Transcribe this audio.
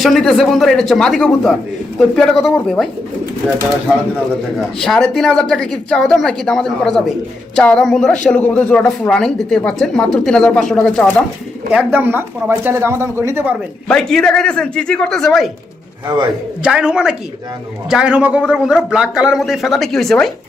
নিতেছে বন্ধুরা, এটা হচ্ছে মাদি কবুতর। তো পেয়ারটা কত পড়বে ভাই? এটা 3500 টাকা। 3500 টাকা কি চাওয়া দাম নাকি দামাদামি করা যাবে? চাওয়া দাম বন্ধুরা, সেলু কবুতর জোড়াটা ফুল রানিং দেখতে পাচ্ছেন, মাত্র 3500 টাকা চাওয়া দাম, একদম না, কোনো ভাই চাইলে দামাদামি করে নিতে পারবেন। ভাই কি দেখাইতেছেন? চিচি করতেছে ভাই? হ্যাঁ ভাই। জাইন হুমা নাকি? জায়ান্ট হুমা। জাইন হুমা কবুতর বন্ধুরা, ব্ল্যাক কালারের মধ্যে এই ফেদাটা কি হয়েছে ভাই?